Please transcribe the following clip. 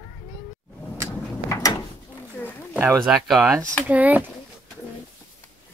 How was that, guys? Good.